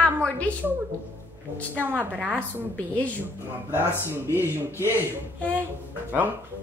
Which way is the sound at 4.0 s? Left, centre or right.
Right.